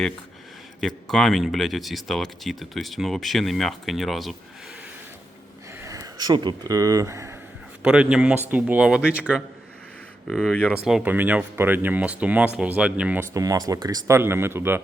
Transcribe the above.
Як камінь, блядь, оці сталактити. Тобто воно взагалі не м'яке ні разу. Що тут? В передньому мосту була водичка. Ярослав поміняв в передньому мосту масло, в задньому мосту масло кристальне. Ми туди.